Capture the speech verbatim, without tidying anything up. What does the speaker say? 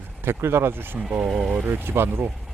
댓글 달아주신 거를 기반으로.